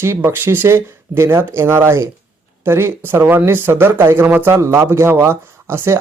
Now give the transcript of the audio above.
बक्षिसे देण्यात येणार आहे. तरी सर्वांनी सदर कार्यक्रमाचा लाभ घ्यावा असे.